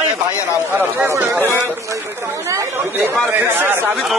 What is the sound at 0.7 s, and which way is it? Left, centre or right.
Speech, right.